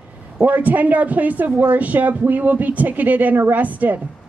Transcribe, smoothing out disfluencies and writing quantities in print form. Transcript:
Or attend our place of worship, we will be ticketed and arrested.